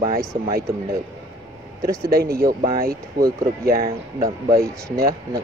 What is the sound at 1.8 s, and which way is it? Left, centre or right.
Speech, right.